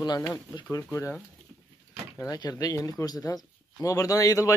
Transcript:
Bularni ham bir ko'rib ko'ramiz. Mana kirdik, endi ko'rsatamiz. Bu bir dona Edilboy.